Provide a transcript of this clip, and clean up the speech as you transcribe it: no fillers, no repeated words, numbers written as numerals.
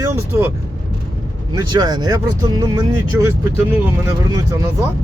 Знайомство нечаяне. Я просто, ну, мені чогось потягнуло мене вернутися назад.